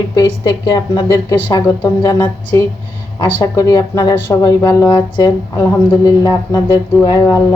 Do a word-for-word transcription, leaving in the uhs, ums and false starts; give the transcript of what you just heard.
Page থেকে আপনাদেরকে স্বাগতম জানাচ্ছি। আশা করি আপনারা সবাই ভালো আছেন। আলহামদুলিল্লাহ, আপনাদের দুয়ায় আল্লাহ।